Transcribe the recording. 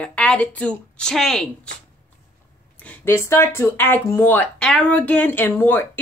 Attitude change. They start to act more arrogant and more